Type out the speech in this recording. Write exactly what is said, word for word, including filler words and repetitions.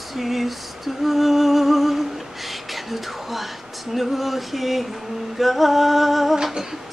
Systur Kanut Huat Nuhinga.